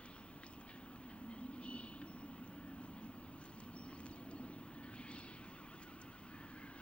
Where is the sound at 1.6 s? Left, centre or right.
Left.